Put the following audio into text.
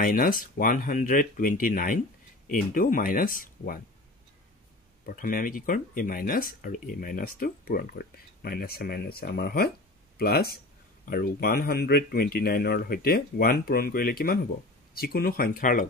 -129 into -1। প্ৰথমে আমি কি কৰিম? এই মাইনাছ আৰু এই মাইনাছটো পূৰণ কৰিম। মাইনাছে মাইনাছে আমাৰ হয় প্লাছ, আৰু 129ৰ সৈতে 1 পূৰণ কৰিলে কিমান হ'ব? যিকোনো সংখ্যাৰ লগত।